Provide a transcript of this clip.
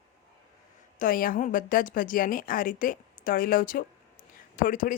તો અહીંયા હું બધા જ ભજીયાને આ રીતે તળી લઉં છું. થોડી થોડી.